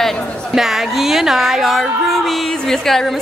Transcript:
Maggie and I are roomies. We just got our room.